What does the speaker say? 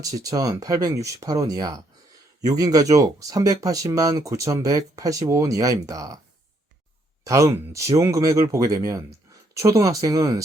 7,868원 이하, 6인 가족 380만 9,185원 이하입니다. 다음 지원 금액을 보게 되면 초등학생은